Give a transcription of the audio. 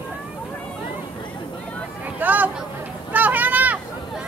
There you go. Go, Hannah!